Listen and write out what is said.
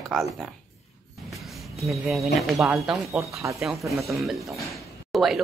निकालते हैं। मिल गया, मैंने उबालता हूँ और खाते हैं और फिर मैं तुम्हें मिलता हूँ। तो भाई लोग।